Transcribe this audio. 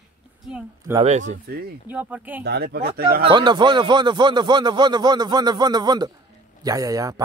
¿Quién? La Bessy. Sí. ¿Yo por qué? Dale, para que tengas. Fondo, fondo, fondo, fondo, fondo, fondo, fondo, fondo, fondo, fondo. Ya, ya, ya.